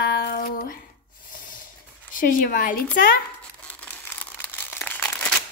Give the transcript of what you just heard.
Še živalica.